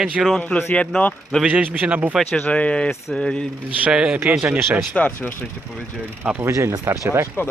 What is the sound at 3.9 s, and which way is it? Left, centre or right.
Speech, centre.